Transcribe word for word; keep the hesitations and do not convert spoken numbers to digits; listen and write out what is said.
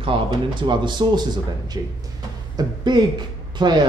Carbon and to other sources of energy. A big player.